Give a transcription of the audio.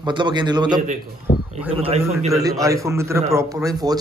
मतलब अगेन देख लो, मतलब देखो भाई, मतलब लिटरली आईफोन की तरह प्रॉपर भाई वॉच।